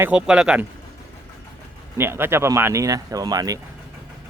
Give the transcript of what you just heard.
ให้ครบก็แล้วกัน เนี่ยก็จะประมาณนี้นะจะประมาณนี้